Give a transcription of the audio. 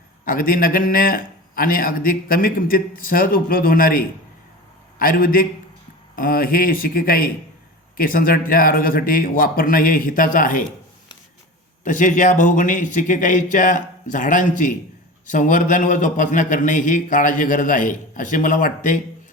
अगदी नगण्य आणि अगदी कमी किमतीत सहज उपलब्ध होणारी आयुर्वेदिक हे शिकेकाई केसांसाठी, आरोग्यासाठी वापरणं हे हिताचं आहे. तसेच या बहुगुणी शिकेकाईच्या झाडांची संवर्धन व जोपासना करणे ही काळाची गरज आहे असे मला वाटते.